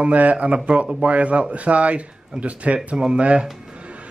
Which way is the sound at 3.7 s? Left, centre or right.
Right.